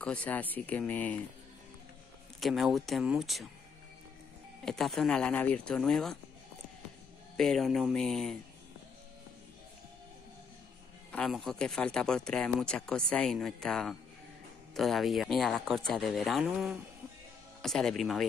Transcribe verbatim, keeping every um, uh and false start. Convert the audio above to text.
Cosas así que me, que me gusten mucho. Esta zona la han abierto nueva, pero no me... A lo mejor que falta por traer muchas cosas y no está todavía. Mira las corchas de verano, o sea, de primavera.